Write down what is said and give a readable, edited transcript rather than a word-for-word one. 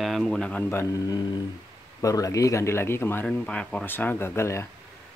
Menggunakan ban baru lagi, ganti lagi. Kemarin pakai Corsa gagal ya.